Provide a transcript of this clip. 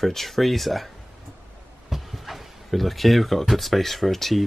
Fridge freezer. If we look here, we've got a good space for a TV.